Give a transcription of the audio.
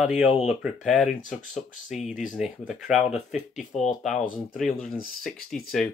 Guardiola preparing to succeed, isn't he? With a crowd of 54,362.